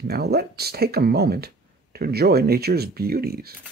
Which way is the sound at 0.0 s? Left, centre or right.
Right.